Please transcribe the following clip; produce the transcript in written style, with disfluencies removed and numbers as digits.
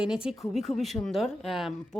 এনেছি, খুবই খুবই সুন্দর।